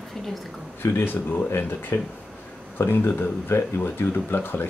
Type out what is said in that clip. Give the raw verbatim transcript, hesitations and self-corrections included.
Few days ago. Few days ago, and the cat, according to the vet, it was due to blood collection.